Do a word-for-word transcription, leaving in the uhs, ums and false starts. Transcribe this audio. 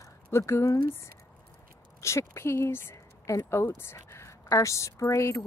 Legumes, chickpeas, and oats are sprayed.